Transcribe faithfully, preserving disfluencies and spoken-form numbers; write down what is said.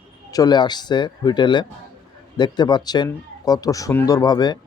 চলে আসছে হোটেলে। দেখতে পাচ্ছেন কত সুন্দরভাবে।